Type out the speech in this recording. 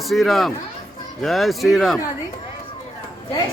Sriram, Jai Sriram.